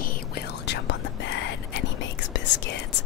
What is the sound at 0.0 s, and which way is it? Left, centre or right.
Whispering, left.